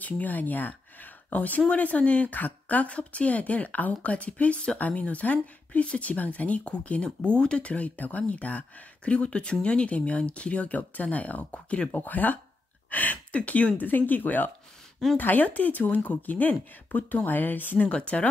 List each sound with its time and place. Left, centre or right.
0.0 s speech: left
12.0 s speech: left